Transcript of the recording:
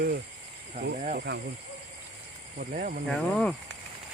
อ ขาดแล้ว ตัวข้างคุณ หมดแล้วมัน ยัง